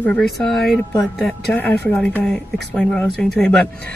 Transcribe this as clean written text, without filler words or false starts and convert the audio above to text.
Riverside, but that I forgot if I explained what I was doing today, but